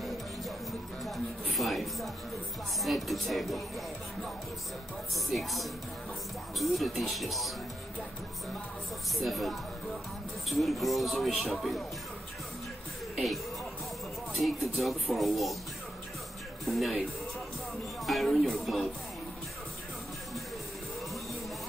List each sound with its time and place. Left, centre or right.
0.7 s music: centre
2.8 s speech: centre
5.1 s speech: centre
9.1 s speech: centre
13.1 s speech: centre
16.6 s speech: centre
18.0 s speech: centre